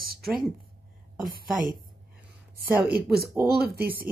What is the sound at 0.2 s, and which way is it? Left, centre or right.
Speech, centre.